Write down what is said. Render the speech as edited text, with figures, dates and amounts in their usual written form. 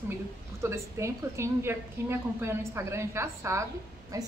Sumido por todo esse tempo. Quem me acompanha no Instagram já sabe, mas